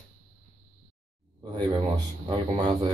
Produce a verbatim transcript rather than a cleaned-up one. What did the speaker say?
Pues ahí vemos algo más de